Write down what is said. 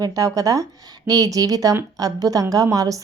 వింటావు కదా, నీ జీవితం అద్భుతంగా మారుస్తుంది.